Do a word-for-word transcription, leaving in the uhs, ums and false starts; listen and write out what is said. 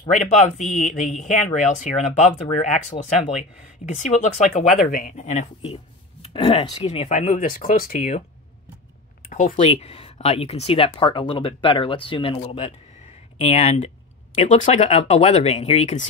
Right above the, the handrails here and above the rear axle assembly, you can see what looks like a weather vane. And if we, excuse me, if I move this close to you, hopefully uh, you can see that part a little bit better. Let's zoom in a little bit. And it looks like a, a weather vane. Here you can see.